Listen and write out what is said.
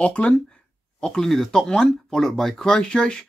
Auckland. Auckland is the top one, followed by Christchurch.